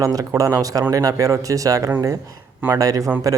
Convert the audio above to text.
అందరికీ కూడా నమస్కారం అండి. నా పేరు వచ్చి శేఖర్ అండి. మా డైరీ ఫామ్ పేరు.